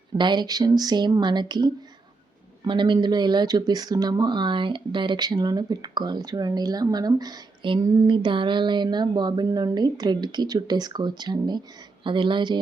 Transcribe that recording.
Direction same మనకి మనం ఇందులో ఎలా చూపిస్తున్నామో ఆ డైరెక్షన్లోనే పెట్టుకోవాలి. చూడండి, ఇలా మనం ఎన్ని దారాలైనా బాబిన్ నుండి థ్రెడ్కి చుట్టేసుకోవచ్చండి. అది ఎలా.